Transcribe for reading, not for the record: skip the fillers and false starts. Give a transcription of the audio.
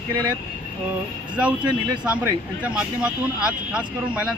केलेले आहेत. जिजाऊचे निलेश सांबरे यांच्या माध्यमातून आज खास करून महिलांसाठी.